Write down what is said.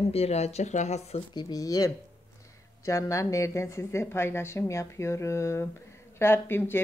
Birazcık rahatsız gibiyim. Canlar, nereden size paylaşım yapıyorum. Rabbim.